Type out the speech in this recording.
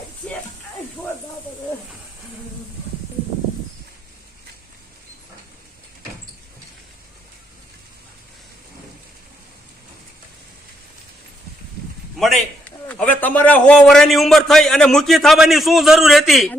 મળે. હવે તમારા 100 વર્ષની ઉંમર થઈ અને મૂકી થવાની શું જરૂર હતી?